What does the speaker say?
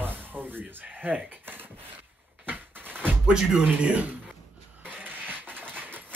I'm hungry as heck. What you doing in here?